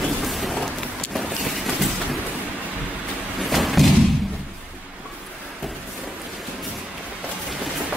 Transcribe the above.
(no speech)